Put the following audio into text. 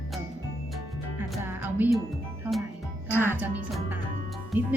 อาจจะเอาไม่อยู่เท่าไหร่ก็อาจจะมีส่วนต่างนิด